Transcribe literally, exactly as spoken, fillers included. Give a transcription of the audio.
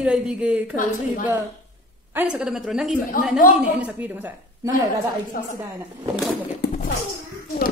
ꯂꯩꯕꯤꯒꯦ ꯈꯜꯂꯤꯕ ꯑꯩꯅ ꯁꯛꯀꯗꯕ ꯅꯠꯇ꯭ꯔꯣ? ꯅꯪꯒꯤ ꯅꯪꯒꯤꯅꯦ ꯑꯩꯅ ꯁꯛꯄꯤꯔꯤꯗꯣ ꯉꯁꯥꯏ ꯅꯪꯅ ꯔꯥꯙꯥ ꯑꯩꯒꯤ ꯁꯤꯗ ꯍꯥꯏꯅ ꯅꯤꯡꯁꯤꯡꯕꯒꯤ।